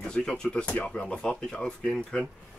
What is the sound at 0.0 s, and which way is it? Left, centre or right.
Speech, centre.